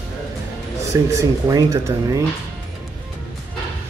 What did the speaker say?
150 também.